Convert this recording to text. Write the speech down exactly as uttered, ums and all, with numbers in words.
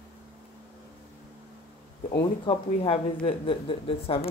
The only cup we have is the, the, the, the seven.